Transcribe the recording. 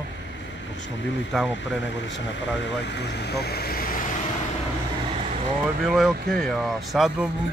Dok smo bili tamo pre nego da se napravi ovaj kružni tok. Ovo je bilo je okej, a sad.